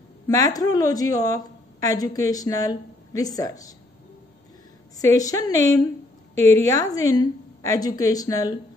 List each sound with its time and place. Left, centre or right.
0.3 s a woman's voice: centre
4.9 s a woman's voice: centre